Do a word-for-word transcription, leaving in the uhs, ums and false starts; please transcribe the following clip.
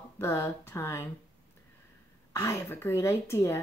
the time. I have a great idea.